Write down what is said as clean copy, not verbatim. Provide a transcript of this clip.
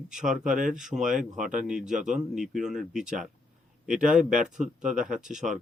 সরকারের সময়ে ঘটা নির্যাতন নিপীড়নের বিচার, এটাই ব্যর্থতা দেখাচ্ছে সরকার।